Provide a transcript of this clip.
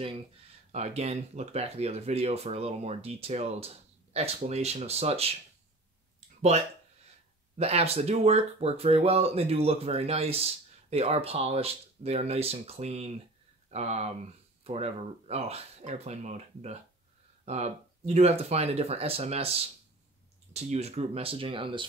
Again, look back at the other video for a little more detailed explanation of such. But the apps that do work, work very well. They do look very nice. They are polished. They are nice and clean. For whatever. Oh, airplane mode. Duh. You do have to find a different SMS to use group messaging on this.